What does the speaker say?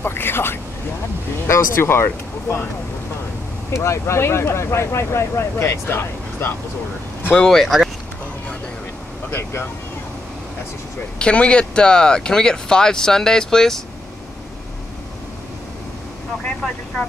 Oh god. That was too hard. We're fine. We're fine. Okay, Right. Okay, stop. Stop. Let's order. Wait. I got. Oh god damn it. Okay, go. Ask if she's ready. Can we get 5 sundaes, please? Okay, pleasure.